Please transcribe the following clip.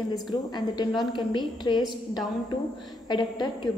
In this groove, and the tendon can be traced down to adductor tuberosity.